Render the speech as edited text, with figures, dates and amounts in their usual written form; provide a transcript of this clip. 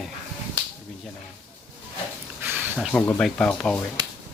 Probinsya na. Tapos magbabike pa ako pa uwi.